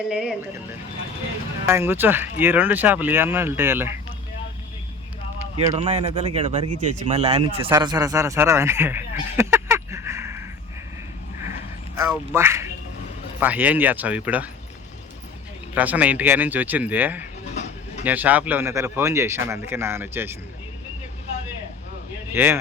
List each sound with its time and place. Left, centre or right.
0.1 s speech: centre
1.6 s speech: centre
5.6 s speech: centre
11.9 s a man's voice: centre
15.7 s speech: centre
22.3 s speech: centre